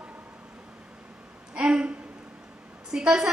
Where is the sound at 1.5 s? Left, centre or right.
Centre.